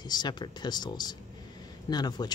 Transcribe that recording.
Separate pistils, none of which